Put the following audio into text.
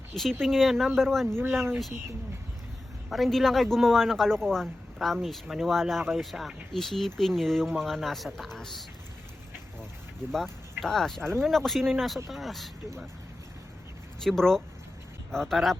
Isipin nyo yan, number one, yun lang ang isipin nyo. Para hindi lang kayo gumawa ng kalokohan. Promise, maniwala kayo sa akin. Isipin nyo yung mga nasa taas. O, di ba? Taas. Alam nyo na kung sino yung nasa taas, di ba? Si bro. O, tara.